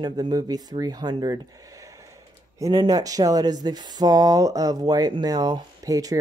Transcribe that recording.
Of the movie 300. In a nutshell, it is the fall of white male patriarchy.